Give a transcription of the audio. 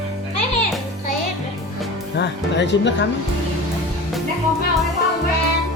ไม่เห็นเค้ก นะไหนชิมสักคำ แม่ของเอาให้พ่อแม่